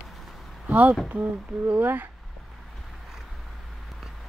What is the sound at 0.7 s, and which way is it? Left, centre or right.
Speech, right.